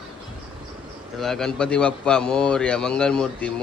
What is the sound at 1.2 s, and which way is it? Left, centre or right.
A man's voice, centre.